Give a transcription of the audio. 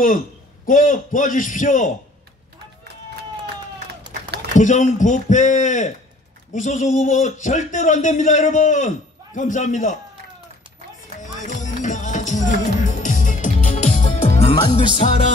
꼭 도와주십시오. 부정부패 무소속 후보 절대로 안 됩니다, 여러분. 감사합니다. 새로운 나주를 만들 사람.